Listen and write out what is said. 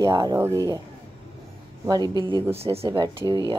तैयार हो गई है। हमारी बिल्ली गुस्से से बैठी हुई है।